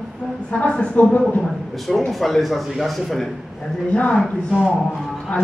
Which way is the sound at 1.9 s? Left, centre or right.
Centre.